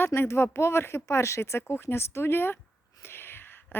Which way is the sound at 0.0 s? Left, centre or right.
Left.